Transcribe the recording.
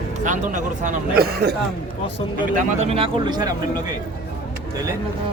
সান্তনা করে সান আপনি। পছন্দ। আমি দামাদামি না করলে স্যার আপনার লগে তাইলে।